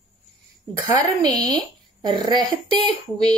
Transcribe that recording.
घर में रहते हुए।